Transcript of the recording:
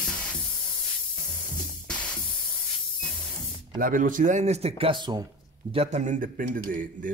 La velocidad en este caso ya también depende de